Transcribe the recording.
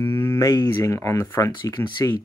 Amazing on the front, so you can see.